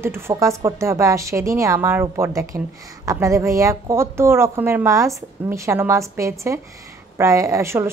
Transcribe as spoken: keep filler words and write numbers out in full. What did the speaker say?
একটু ফোকাস করতে হবে। আর সেদিনই আমার উপর দেখেন আপনাদের ভাইয়া কত রকমের মাছ, মিশানো মাছ পেয়েছে, প্রায় ষোলো।